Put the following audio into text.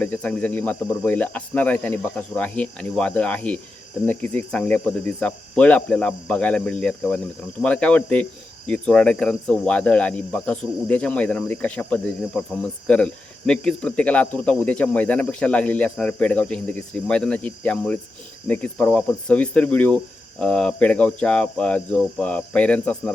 चांगली चांगली मातबर बैल असणार आहेत आणि बकासूर आहे आणि वादळ आहे, तर नक्कीच एक चांगल्या पद्धतीचा पळ आपल्याला बघायला मिळेल यात का मित्रांनो. तुम्हाला काय वाटते की चोराडेकरांचं वादळ आणि बकासूर उद्याच्या मैदानामध्ये कशा पद्धतीने परफॉर्मन्स करेल? नक्कीच प्रत्येकाला आतुरता उद्याच्या मैदानापेक्षा लागलेली असणार पेडगावच्या हिंदकेसरी मैदानाची. त्यामुळेच नक्कीच परवा आपण सविस्तर व्हिडिओ पेडगावच्या जो पैऱ्यांचा असणार.